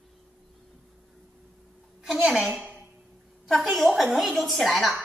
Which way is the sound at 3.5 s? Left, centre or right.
Centre.